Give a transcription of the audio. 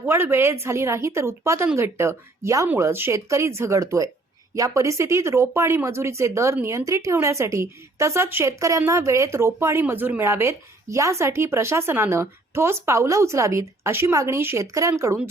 लागवड वेळेत झाली नाही तर उत्पादन घटतं, यामुळंच शेतकरी झगडतोय. या परिस्थितीत रोपं आणि मजुरीचे दर नियंत्रित ठेवण्यासाठी तसंच शेतकऱ्यांना वेळेत रोपं आणि मजूर मिळावेत यासाठी प्रशासनानं ठोस पावलं उचलावीत, अशी मागणी शेतकऱ्यांकडून.